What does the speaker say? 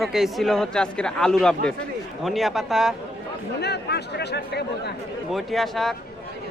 এই ছিল হচ্ছে আজকের আলুর আপডেট। ধনিয়া পাতা, 5 টাকা 7 টাকা। বৈটিয়া শাক।